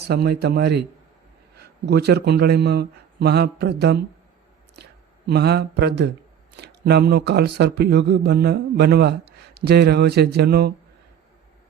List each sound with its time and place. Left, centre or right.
0.1 s speech: right